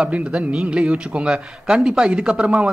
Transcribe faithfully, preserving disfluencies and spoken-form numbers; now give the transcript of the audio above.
அப்படின்றத நீங்களே யோசிச்சுக்கோங்க. கண்டிப்பா இதுக்கப்புறமா.